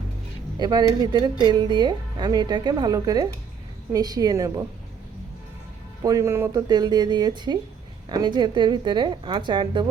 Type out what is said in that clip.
এবার এর ভিতরে তেল দিয়ে আমি এটাকে ভালো করে মিশিয়ে নেব। পরিমাণ মতো তেল দিয়ে দিয়েছি। আমি যেহেতু এর ভিতরে আচার দেবো।